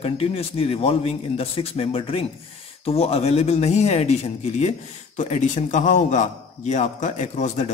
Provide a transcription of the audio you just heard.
Continuously revolving in the six membered ring. तो वो available नहीं है एडिशन के लिए, तो एडिशन कहाँ होगा? ये आपका अक्रॉस the.